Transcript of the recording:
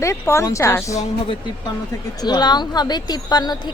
50। Long হবে 53 থেকে 54। Long হবে 53 থেকে।